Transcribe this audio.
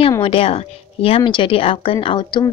Model, ia menjadi ikon Autumn.